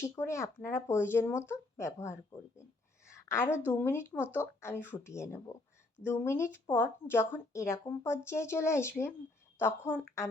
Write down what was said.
করে আপনারা প্রয়োজন মতো ব্যবহার করবেন। আরও 2 মিনিট মতো আমি ফুটিয়ে নেব। 2 মিনিট পর যখন এরকম পর্যায়ে চলে আসবে, তখন আমি।